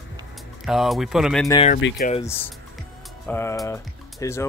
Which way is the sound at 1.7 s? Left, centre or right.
Left.